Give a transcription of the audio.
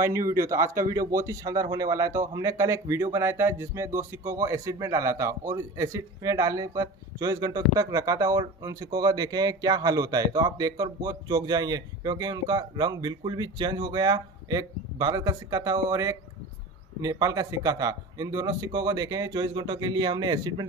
New video. तो आज का वीडियो बहुत ही शानदार होने वाला है। तो हमने कल एक वीडियो बनाया था जिसमें दो सिक्कों को एसिड में डाला था और एसिड में डालने पर 24 घंटों तक रखा था और उन सिक्कों का देखें क्या हाल होता है। तो आप देखकर बहुत चौंक जाएंगे क्योंकि उनका रंग बिल्कुल भी चेंज हो गया। एक भारत का सिक्का था और एक नेपाल का सिक्का था। इन दोनों सिक्कों को देखें 24 घंटों के लिए हमने एसिड में।